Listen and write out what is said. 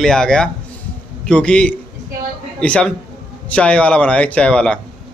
ले आ गया, क्योंकि इसे हम चाय वाला बनाए, चाय वाला।